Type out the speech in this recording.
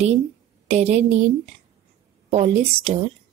Terylene, polyester.